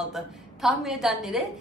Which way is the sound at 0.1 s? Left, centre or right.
Centre.